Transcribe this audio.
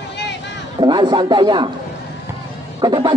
Dengan santainya ke depan.